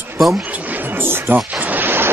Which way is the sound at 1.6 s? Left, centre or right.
Right.